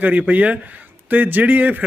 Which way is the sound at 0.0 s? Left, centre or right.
Right.